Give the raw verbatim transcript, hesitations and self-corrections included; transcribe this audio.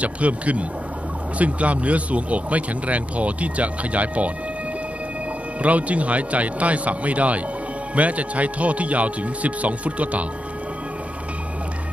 จะเพิ่มขึ้น ซึ่งกล้ามเนื้อทรวงอกไม่แข็งแรงพอที่จะขยายปอด เราจึงหายใจใต้สระไม่ได้ แม้จะใช้ท่อที่ยาวถึง สิบสอง ฟุตก็ตาม